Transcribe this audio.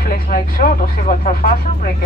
Please make sure the seatbelts are fastened. Bring